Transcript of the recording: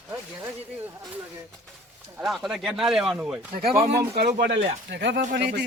હવે ઘેર જ સારું લાગે. અરે, આખો દાડો ઘેર ના રહેવાનું હોય. કોમ બોમ કરવું પડે લ્યા. રઘા બાપાની.